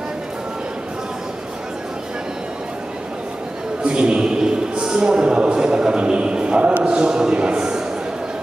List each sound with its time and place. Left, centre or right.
3.8 s a man's voice: centre